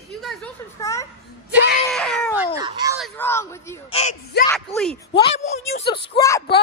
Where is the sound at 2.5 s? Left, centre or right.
Centre.